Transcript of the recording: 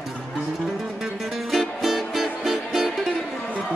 (no speech)